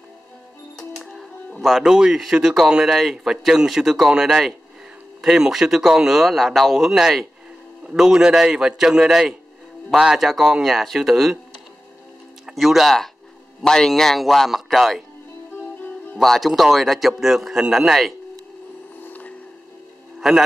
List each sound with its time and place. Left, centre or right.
0.7 s music: centre
1.6 s a man's voice: centre
12.4 s a man's voice: centre
16.2 s a man's voice: centre
19.0 s squish: left
20.2 s music: centre